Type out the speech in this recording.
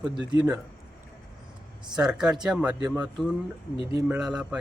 पद्धतीनं सरकारच्या माध्यमातून निधी मिळाला पाहिजे.